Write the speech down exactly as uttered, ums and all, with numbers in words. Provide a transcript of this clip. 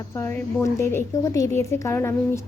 তারপর বোনদের একেও দিয়ে দিয়েছি, কারণ আমি মিষ্টি।